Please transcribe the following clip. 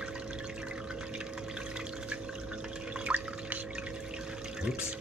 Whoops.